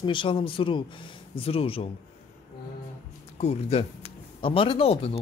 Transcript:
Mieszaną z różą. Kurde. Amarynowy, no.